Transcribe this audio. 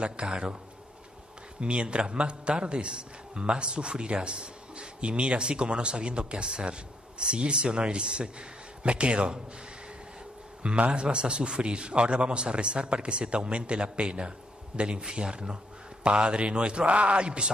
Caro. Mientras más tardes, más sufrirás. Y mira así como no sabiendo qué hacer, si irse o no irse. Me quedo. Más vas a sufrir. Ahora vamos a rezar para que se te aumente la pena del infierno. Padre nuestro. ¡Ay! Empezó.